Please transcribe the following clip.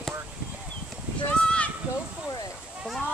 Chris, go for it.